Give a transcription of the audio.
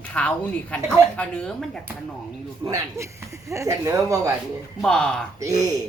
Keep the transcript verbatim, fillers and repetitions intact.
เขานี่คันเขาเสนอมันอยากสนองอยู่ตัว นั่นเสนอบ่บัดนี้ บ่ ตี